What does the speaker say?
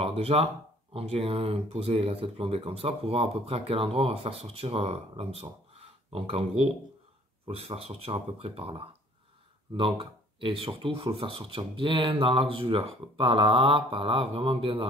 Alors déjà, on vient poser la tête plombée comme ça pour voir à peu près à quel endroit on va faire sortir l'hameçon. Donc en gros, il faut le faire sortir à peu près par là. Donc, et surtout, il faut le faire sortir bien dans l'axe du leurre. Pas là, pas là, vraiment bien dans